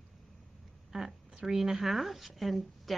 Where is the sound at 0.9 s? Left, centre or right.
Centre.